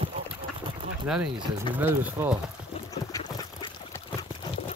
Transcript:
Nothing, he says, my mouth is full.